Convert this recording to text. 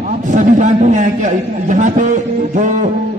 सभी जानते हैं कि यहाँ पे जो।